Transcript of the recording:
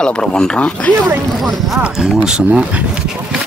அப்புறம் பண்ணுறான் மோசமாக.